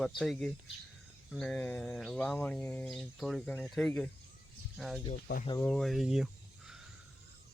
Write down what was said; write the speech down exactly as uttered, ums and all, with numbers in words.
થઈ ગઈ અને વાવણી થોડી ઘણી થઈ ગઈ. આ જો પાછા વવાઈ ગયું.